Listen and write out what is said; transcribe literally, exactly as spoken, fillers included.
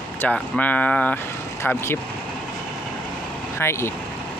จะมาทำคลิป ให้อีก